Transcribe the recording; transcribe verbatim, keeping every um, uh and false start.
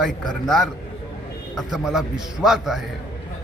करणार असं मला विश्वास आहे.